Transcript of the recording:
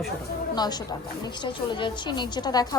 900 টাকা। নেক্সটে চলে যাচ্ছি। নেক্সট যেটা দেখা।